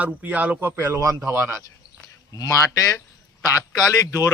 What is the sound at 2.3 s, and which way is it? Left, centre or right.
A man's voice, left.